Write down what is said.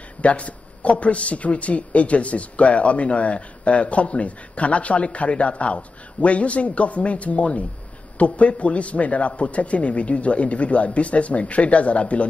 That corporate security agencies, companies can actually carry that out. We're using government money to pay policemen that are protecting individual businessmen, traders that are billionaires.